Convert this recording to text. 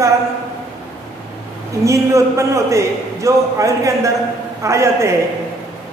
कारण इंजन में उत्पन्न होते हैं जो ऑयल के अंदर आ जाते हैं।